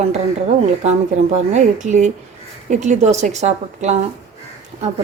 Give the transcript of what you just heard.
பண்ணுறன்றதை உங்களுக்கு காமிக்கிறேன் பாருங்கள். இட்லி தோசைக்கு சாப்பிட்டுக்கலாம். அப்புறம்.